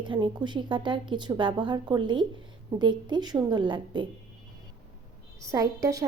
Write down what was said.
এখানে কুশি কাটার কিছু ব্যবহার করলেই দেখতে সুন্দর লাগবে। সাইডটা।